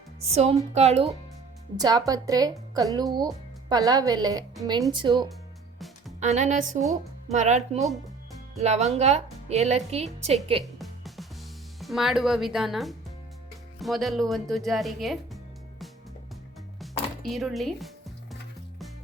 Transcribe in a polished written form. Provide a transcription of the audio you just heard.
ಸೋಂಪು ಕಾಳು, ಜಾಪತ್ರೆ, ಕಲ್ಲುವು, ಪಲಾವ್ ಎಲೆ, ಮೆಣಸು, ಅನಾನಸು, ಮರಾಠ ಮೊಗ್ಗು, ಲವಂಗ, ಏಲಕ್ಕಿ, ಚಕ್ಕೆ. ಮಾಡುವ ವಿಧಾನ: ಮೊದಲು ಒಂದು ಜಾರಿಗೆ ಈರುಳ್ಳಿ.